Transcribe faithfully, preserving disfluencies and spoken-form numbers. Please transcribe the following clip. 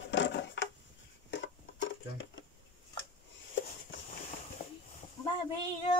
Bye.